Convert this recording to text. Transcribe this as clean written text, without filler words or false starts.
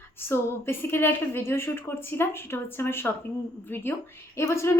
So basically একটা video shoot করছিলাম, সেটা হচ্ছে আমার শপিং ভিডিও। এবছর আমি।